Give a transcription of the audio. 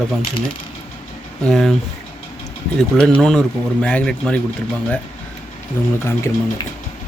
Function. இதுக்குள்ளே இன்னொன்று இருக்கும், ஒரு மேக்னெட் மாதிரி கொடுத்துருப்பாங்க. இது உங்களுக்கு காமிக்கிறமாங்க.